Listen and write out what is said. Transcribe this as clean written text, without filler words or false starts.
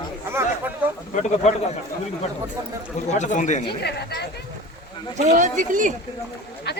పట్టుకో పట్టుకో. ఫోన్ తీయండి.